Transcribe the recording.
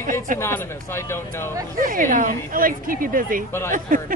It's anonymous. I don't know. You know, I like to keep you busy. But I've heard.